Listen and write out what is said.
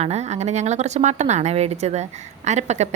അങ്ങനെ ഞങ്ങൾ കുറച്ച് മട്ടണാണ് മേടിച്ചത്. അരപ്പൊക്കെ.